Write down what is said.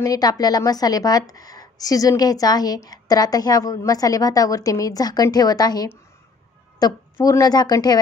Minute आपल्याला मसाले भात शिजून घ्यायचा आहे. तर आता ह्या मसाले भातावरती मी झाकण ठेवत आहे. तर पूर्ण झाकण ठेवायचं.